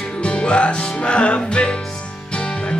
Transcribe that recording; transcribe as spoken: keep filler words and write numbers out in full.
Wash my face.